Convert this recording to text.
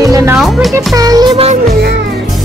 नाव? मुझे पहली बार मिला।